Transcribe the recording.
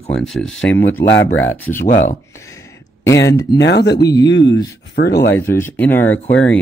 Same with lab rats as well. And now that we use fertilizers in our aquarium,